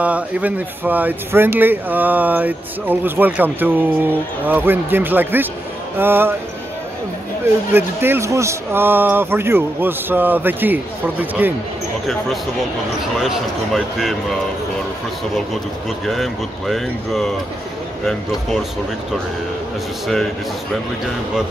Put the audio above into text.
Even if it's friendly, it's always welcome to win games like this. The details was for you was the key for this game. Okay, first of all, congratulations to my team for first of all good game, good playing, and of course for victory. As you say, this is friendly game, but